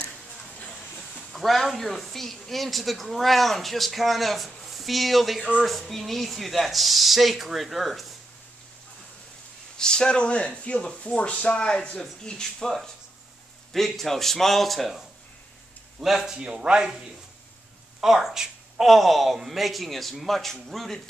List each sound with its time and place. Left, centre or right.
0.6 s vehicle: left
1.3 s speech: centre
9.8 s speech: centre
16.3 s a man's voice: centre
18.0 s speech: centre